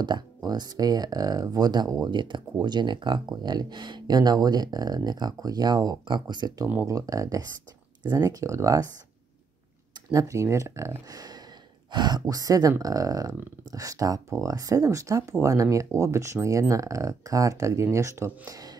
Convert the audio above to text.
Sve je voda ovdje također nekako, jeli? I onda ovdje nekako jao, kako se to moglo desiti. Za neke od vas, na primjer, u 7 štapova. 7 štapova nam je obično jedna karta gdje nešto